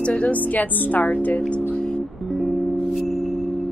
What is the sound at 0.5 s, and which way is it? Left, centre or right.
Speech, left.